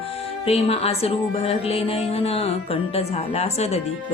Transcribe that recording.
प्रेम आसरू भरले नयन, कंठ झाला सदधिक.